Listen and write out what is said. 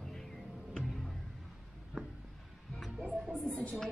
Isn't this a situation?